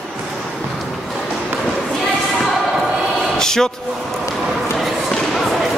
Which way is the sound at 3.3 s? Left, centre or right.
Centre.